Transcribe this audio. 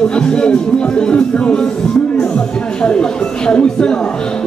وسام.